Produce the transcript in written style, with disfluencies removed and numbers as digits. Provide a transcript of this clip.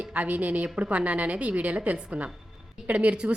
అవి నేను ఎప్పుడు కొన్నాను అనేది ఈ వీడియోలో తెలుసుకుందాం. ఇక్కడ మీరు.